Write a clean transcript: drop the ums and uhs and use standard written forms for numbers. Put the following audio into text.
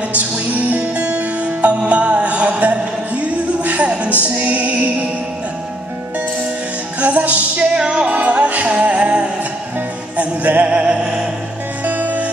Between of my heart that you haven't seen. 'Cause I share all I have, and that.